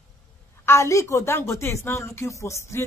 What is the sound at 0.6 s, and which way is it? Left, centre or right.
A woman's voice, left.